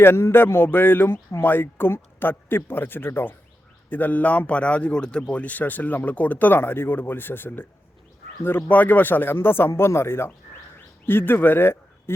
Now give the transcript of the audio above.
എന്റെ മൊബൈലും മൈക്കും തട്ടിപ്പറിച്ചിട്ടോ ഇതെല്ലാം പരാതി കൊടുത്ത് പോലീസ് സ്റ്റേഷനിൽ നമ്മൾ കൊടുത്തതാണ്, അരീക്കോട് പോലീസ് സ്റ്റേഷനിൽ. നിർഭാഗ്യവശാൽ എന്താ സംഭവം എന്നറിയില്ല, ഇതുവരെ.